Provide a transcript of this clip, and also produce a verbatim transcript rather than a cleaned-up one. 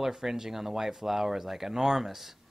Fringing on the white flower is like enormous.